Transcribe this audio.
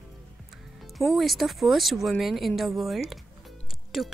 Who is the first woman in the world to